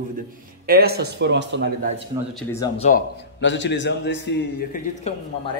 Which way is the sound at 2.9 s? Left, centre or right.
Left.